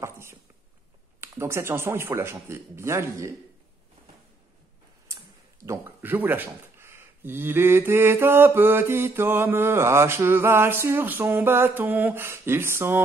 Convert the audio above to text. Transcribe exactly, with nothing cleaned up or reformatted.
Partition. Donc cette chanson, il faut la chanter bien liée. Donc, je vous la chante. Il était un petit homme à cheval sur son bâton, il s'en